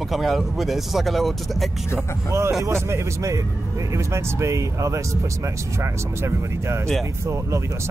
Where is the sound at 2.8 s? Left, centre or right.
Right.